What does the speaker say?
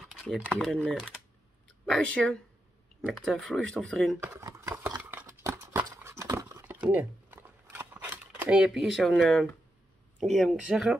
Je hebt hier een buisje met vloeistof erin. Nee. En je hebt hier zo'n, hier moet ik zeggen.